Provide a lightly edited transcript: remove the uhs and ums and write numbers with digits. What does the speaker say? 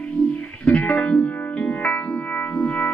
(no speech)